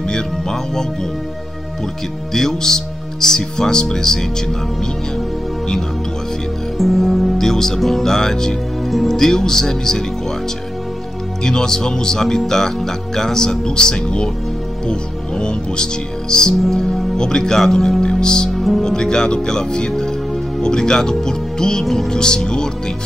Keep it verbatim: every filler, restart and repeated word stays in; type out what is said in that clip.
Temer mal algum, porque Deus se faz presente na minha e na tua vida. Deus é bondade, Deus é misericórdia. E nós vamos habitar na casa do Senhor por longos dias. Obrigado, meu Deus. Obrigado pela vida. Obrigado por tudo que o Senhor tem